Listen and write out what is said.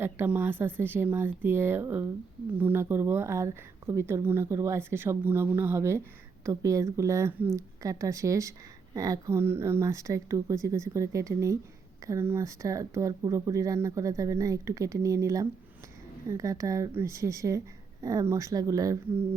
একটা মাছ আছে, সেই মাছ দিয়ে ভুনা করব আর কবিতর ভুনা করব। আজকে সব ভুনা ভুনা হবে। তো পেঁয়াজগুলা কাটা শেষ। এখন মাছটা একটু কচি কচি করে কেটে নেই, কারণ মাছটা তো আর পুরোপুরি রান্না করা যাবে না, একটু কেটে নিয়ে নিলাম। কাটার শেষে মশলাগুলো।